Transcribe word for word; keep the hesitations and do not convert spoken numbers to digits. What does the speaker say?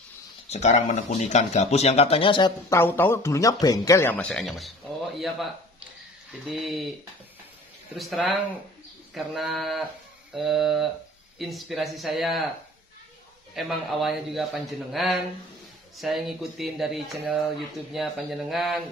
Sekarang menekuni ikan gabus yang katanya saya tahu-tahu dulunya bengkel ya, Mas, kayaknya, Mas. Oh iya, Pak. Jadi terus terang karena eh, inspirasi saya emang awalnya juga panjenengan. Saya ngikutin dari channel YouTube-nya panjenengan.